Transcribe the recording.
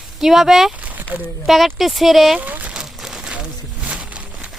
কিভাবে প্যাকেটটি ছেড়ে।